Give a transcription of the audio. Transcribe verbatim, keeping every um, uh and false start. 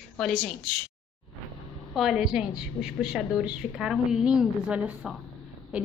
Olha, gente. Olha, gente, os puxadores ficaram lindos, olha só.